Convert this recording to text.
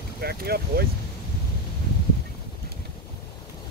Back me up, boys.